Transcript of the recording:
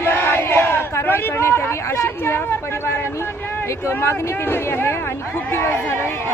कारवाई करण्यात यावी अशी या परिवारांनी एक मागणी केलेली आहे आणि खूप दिवस झाले.